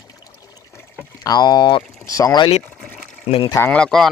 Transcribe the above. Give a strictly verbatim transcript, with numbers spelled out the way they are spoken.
เอา สองร้อย ลิตร หนึ่งถังแล้วก็